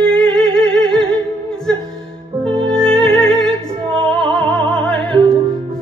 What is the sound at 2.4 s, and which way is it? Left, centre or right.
Music, centre.